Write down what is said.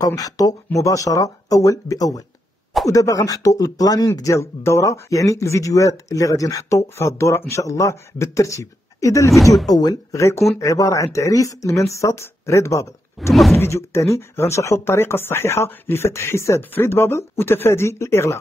نحطوا مباشرة أول بأول. ودابا غنحطوا ال planning ديال الدورة، يعني الفيديوهات اللي غادي نحطوا في هاد الدورة ان شاء الله بالترتيب. إذا الفيديو الأول غيكون عبارة عن تعريف لمنصه Redbubble، ثم في الفيديو الثاني غنشرحوا الطريقة الصحيحة لفتح حساب في Redbubble وتفادي الاغلاق.